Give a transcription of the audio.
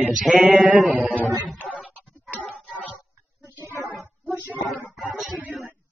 His head and